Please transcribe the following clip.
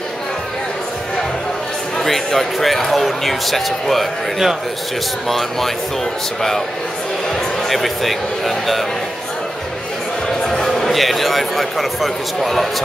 Really, like, create a whole new set of work, really. That's just my thoughts about everything, and yeah, I kind of focus quite a lot of time.